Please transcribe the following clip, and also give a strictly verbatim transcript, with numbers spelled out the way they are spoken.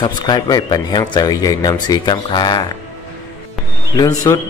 Subscribe ไว้ปันแห้งเจอใหญ่นำสีกำคา เลื่อนสุด